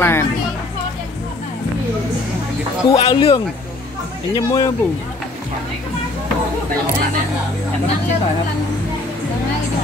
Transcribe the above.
ឡានពូអាវលឿងញឹមមួយពូ។